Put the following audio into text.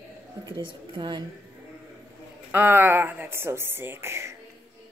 Look at his gun. Ah, that's so sick.